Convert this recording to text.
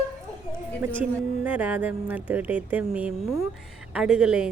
మా చిన్న రాధమ్మతోటైతే మేము అడుగులు.